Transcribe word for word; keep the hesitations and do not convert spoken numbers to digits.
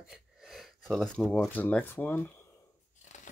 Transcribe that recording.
So let's move on to the next one.